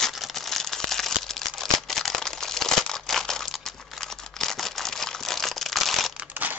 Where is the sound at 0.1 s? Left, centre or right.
Centre.